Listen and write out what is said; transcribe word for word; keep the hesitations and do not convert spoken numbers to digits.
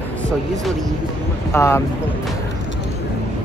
So usually, um,